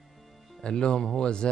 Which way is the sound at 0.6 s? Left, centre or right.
Left.